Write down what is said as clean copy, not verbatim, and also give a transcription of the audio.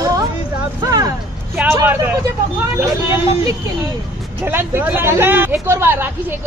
क्या बात है। मुझे भगवान के लिए, पब्लिक के लिए। झलक दिखला। एक और बार राखी से, एक।